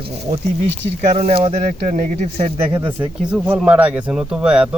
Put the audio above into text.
অতিবৃষ্টির কারণে আমাদের একটা নেগেটিভ সাইড দেখাতেছে, কিছু ফল মারা গেছে, নতুবা এত।